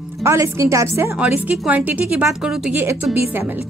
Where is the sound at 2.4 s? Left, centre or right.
Centre.